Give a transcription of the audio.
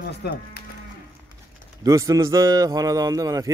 Do'stimizni xonadonida mana.